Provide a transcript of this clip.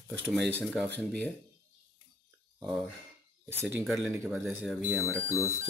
Customization का option भी है। और सेटिंग कर लेने के बाद जैसे अभी हमारा क्लोज।